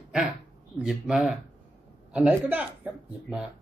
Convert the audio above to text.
อ่ะหยิบมา อันไหนก็ได้ครับหยิบมา